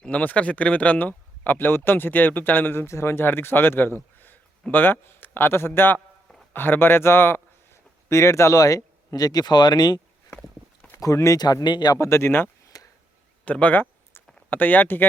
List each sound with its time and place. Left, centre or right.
0.1 s speech: left
2.8 s speech: left
8.1 s speech: left
11.0 s speech: left
12.0 s speech: left
13.4 s speech: left